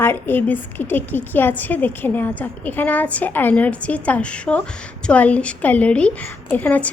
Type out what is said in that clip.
আর এই বিস্কিটে কি কি আছে দেখে নেওয়া যাক। এখানে আছে এনার্জি 444 ক্যালোরি, এখানে আছে।